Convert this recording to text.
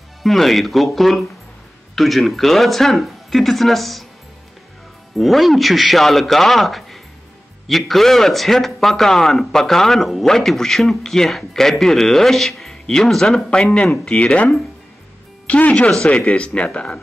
نٲیِد گوٚو کُل، تُجِن کٲژ ہن تہٕ دِژنس۔ وۄنۍ چھُ شالہٕ کاک یہِ کٲژ ہٮ۪تھ پکان پکان، وتہِ وُچھُن کینٛہہ گبہِ رٲچھ، یِم زن پننٮ۪ن تیٖرن کیٖجو سۭتۍ ٲسۍ نٮ۪تان۔